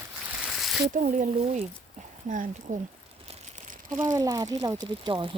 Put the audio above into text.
คือต้องเรียนรู้อีกนานทุกคน เพราะว่าเวลาที่เราจะไปจ่อ